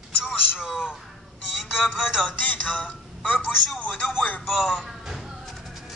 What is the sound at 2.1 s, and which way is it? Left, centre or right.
A woman's voice, left.